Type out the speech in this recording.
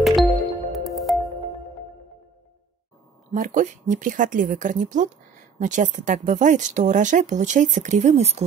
Морковь – неприхотливый корнеплод, но часто так бывает, что урожай получается кривым и